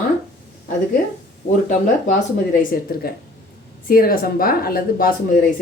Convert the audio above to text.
அதுக்கு ஒரு tumbler basmati rice எடுத்திருக்கேன். சீரக சம்பா அல்லது பாசுமதி ரைஸ்.